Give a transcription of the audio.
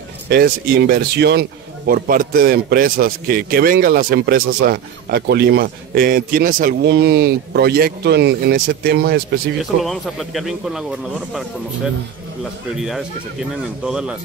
Es inversión por parte de empresas, que vengan las empresas a Colima. ¿Tienes algún proyecto en ese tema específico? Eso lo vamos a platicar bien con la gobernadora para conocer las prioridades que se tienen en todas las